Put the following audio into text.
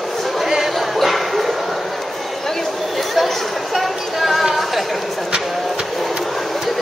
여기 됐어? 감사합니다. 감사합니다.